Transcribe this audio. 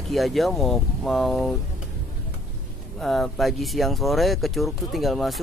Aja mau pagi, siang, sore ke Curug tuh tinggal masuk.